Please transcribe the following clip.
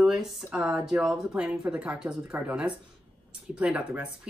Lewis did all of the planning for the cocktails with Cardonas. He planned out the recipe.